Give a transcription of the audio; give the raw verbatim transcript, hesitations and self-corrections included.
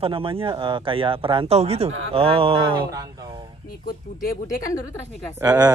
Apa namanya, uh, kayak perantau gitu. Oh. Perantau. Ngikut bude, bude kan dulu transmigrasi. Uh,